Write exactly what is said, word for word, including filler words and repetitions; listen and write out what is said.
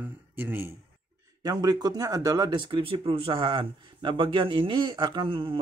ini. Yang berikutnya adalah deskripsi perusahaan. Nah, bagian ini akan